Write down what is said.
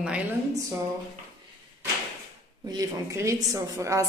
Island, so we live on Crete, so for us